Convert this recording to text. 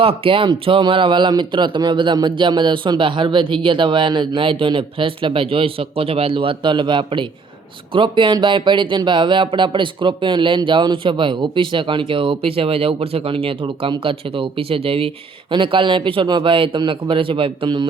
તો કેમ છો મારા વાલા મિત્રો? તમે બધા મજામાં જશો ને ભાઈ? હરભાઈ થઈ ગયા હતા ભાઈ અને નાહી ધોઈને ફ્રેશ. લે ભાઈ, જોઈ શકો છો ભાઈ, એટલું વાતાવરણ. ભાઈ, આપણી સ્કોર્પિયન ભાઈ પડી હતી ને ભાઈ, હવે આપણે આપણી સ્કોર્પિયન લઈને જવાનું છે ભાઈ ઓફિસે, કારણ કે ઓફિસે ભાઈ જવું પડશે, કારણ કે થોડું કામકાજ છે, તો ઓફિસે જવી. અને કાલના એપિસોડમાં ભાઈ તમને ખબર હશે ભાઈ, તમને.